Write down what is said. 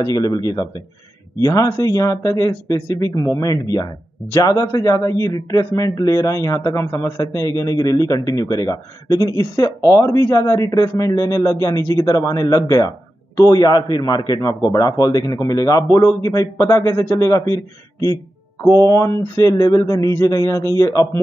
के लेवल के हिसाब से। यहाँ से यहाँ तक एक स्पेसिफिक मोमेंट दिया है, ज़्यादा से ज़्यादा ये रिट्रेसमेंट ले रहा है, यहाँ तक हम समझ सकते हैं एक की रैली कंटिन्यू करेगा। लेकिन इससे और भी ज़्यादा रिट्रेसमेंट लेने लग गया, नीचे की तरफ आने लग गया, तो यार फिर मार्केट में आपको बड़ा फॉल देखने को मिलेगा। आप बोलोगे कि भाई पता कैसे चलेगा फिर कि कौन से लेवल के नीचे कहीं ना कहीं ये अप।